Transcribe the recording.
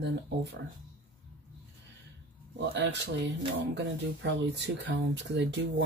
Then over. Well, actually, no, I'm going to do probably two columns because I do want